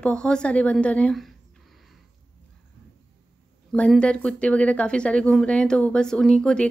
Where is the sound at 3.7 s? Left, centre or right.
Centre.